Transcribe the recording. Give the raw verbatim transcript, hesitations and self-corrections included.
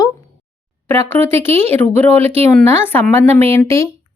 ప్రకృతికి రుబ్బురోలుకి ఉన్న సంబంధం ఏంటి?